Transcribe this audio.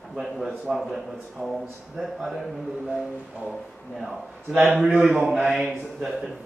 Wentworth's, one of Wentworth's poems that I don't remember the name of now. So they had really long names that